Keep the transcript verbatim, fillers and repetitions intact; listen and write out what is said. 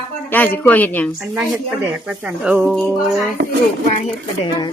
ยายสิคั่วเฮ็ดหยัง อันว่าเฮ็ดปลาแดกว่าซั่น โอ้ ลูกว่าเฮ็ดปลาแดก